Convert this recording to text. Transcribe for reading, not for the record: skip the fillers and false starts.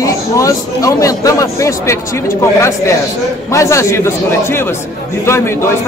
E nós aumentamos a perspectiva de comprar as terras. Mas as dívidas coletivas, de 2002